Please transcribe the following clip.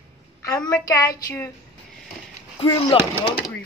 I'ma catch you. Grimlock hungry.